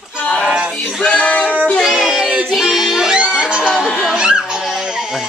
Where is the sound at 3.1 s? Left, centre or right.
Centre.